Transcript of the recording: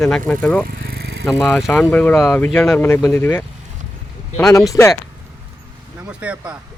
ನಾಲ್ಕು ನಾಲ್ಕಲ್ಲು. ನಮ್ಮ ಶ್ರವಣಬೆಳಗೊಳ ವಿಜಯಣ್ಣವ್ರ ಮನೆಗೆ ಬಂದಿದ್ದೀವಿ. ಅಣ್ಣ, ನಮಸ್ತೆ. ನಮಸ್ತೆ ಅಪ್ಪ.